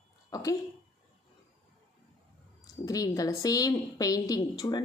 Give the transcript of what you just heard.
Okay, green colour same painting చూడండి.